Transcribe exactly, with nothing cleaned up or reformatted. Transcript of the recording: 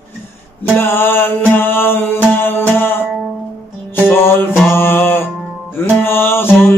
La la la la sol fa la sol.